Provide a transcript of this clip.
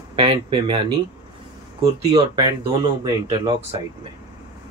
Pant पे म्यानी, कुर्ती और pant दोनों में इंटरलॉक साइड में।